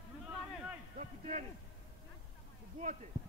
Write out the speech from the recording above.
Da cu tenis! Cu bote!